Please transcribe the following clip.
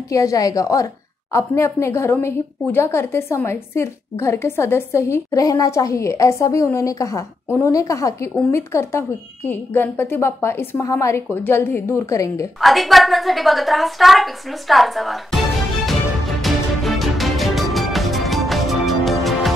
किया जाएगा और अपने अपने घरों में ही पूजा करते समय सिर्फ घर के सदस्य ही रहना चाहिए, ऐसा भी उन्होंने कहा। उन्होंने कहा कि उम्मीद करता हूँ कि गणपति बाप्पा इस महामारी को जल्द ही दूर करेंगे। अधिक बातम्यांसाठी बघत रहा star apex news, स्टारचा वार।